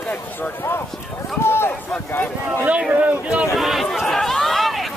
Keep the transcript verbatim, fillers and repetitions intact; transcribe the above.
Get over him, get over him.